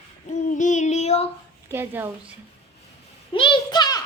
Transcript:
લીલીઓ. ક્યાં જવું છે? નીચે.